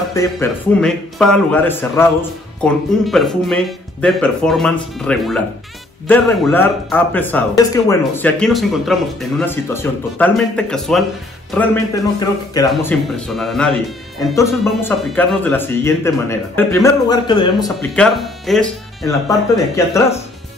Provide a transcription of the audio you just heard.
Perfume para lugares cerrados con un perfume de performance regular. De regular a pesado. Es que bueno, si aquí nos encontramos en una situación totalmente casual, realmente no creo que queramos impresionar a nadie. Entonces vamos a aplicarnos de la siguiente manera. El primer lugar que debemos aplicar es en la parte de aquí atrás.